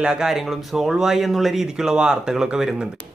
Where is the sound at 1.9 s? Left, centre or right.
Centre.